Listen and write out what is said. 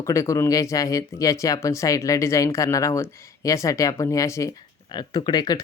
तुकडे करून घ्यायचे आहेत. याचे आपण साईडला डिझाईन करणार आहोत. यासाठी आपण हे असे तुकडे कट.